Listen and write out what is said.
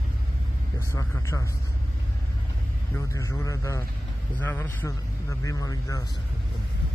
Je svaka čast. Ljudi žure da završe da bi imali gde da se kupaju.